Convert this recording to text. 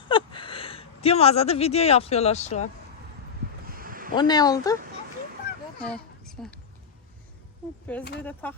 Diyorum Azad'ı video yapıyorlar şu an. O ne oldu? He, Gözlüğü de tak.